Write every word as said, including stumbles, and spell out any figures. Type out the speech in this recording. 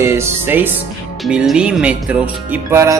seis milímetros y para